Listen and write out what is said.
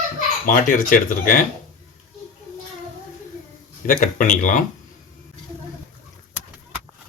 மாட்டு இறைச்சி எடுத்திருக்கேன். இதை கட் பண்ணிக்கலாம்.